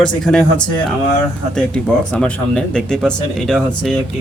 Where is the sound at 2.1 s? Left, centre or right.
Centre.